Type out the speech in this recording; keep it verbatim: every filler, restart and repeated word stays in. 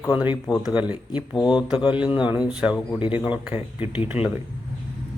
ഈ പോത്തുകല്ല്, ഈ പോത്തുകല്ലിൽ നിന്നാണ് ശവകുടീരങ്ങളൊക്കെ കിട്ടിയിട്ടുള്ളത്.